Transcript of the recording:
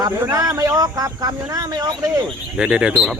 คำอยู่นะไม่ออกครับคำอยู่นะไม่ออกดิ เดี๋ยวเดี๋ยวเดี๋ยวครับ